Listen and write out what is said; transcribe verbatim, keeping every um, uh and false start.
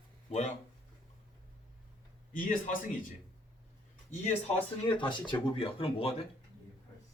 뭐야? 이의 사승이지. 이의 사승에 다시 제곱이야. 그럼 뭐가 돼?